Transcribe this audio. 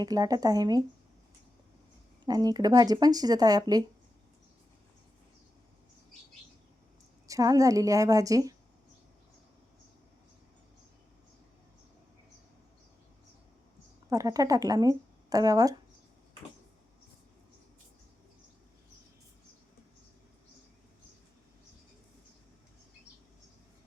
एक लाटत आहे मी आणि इकडे भाजी पण शिजत आहे आपली. छान झालेली आहे भाजी. पराठा टाकला मी तव्यावर.